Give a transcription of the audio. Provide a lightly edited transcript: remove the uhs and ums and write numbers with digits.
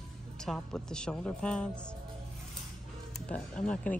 Top with the shoulder pads. But I'm not going to